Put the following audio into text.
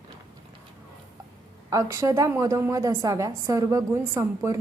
अक्षदा मधोमध असाव्या, सर्व गुण संपूर्ण.